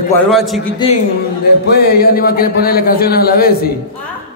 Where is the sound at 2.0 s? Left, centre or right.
Left.